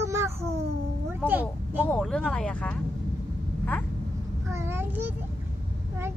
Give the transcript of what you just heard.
มาโห โมโหโมโหเรื่องอะไรอะคะ ฮะ พอแล้วที่ มัน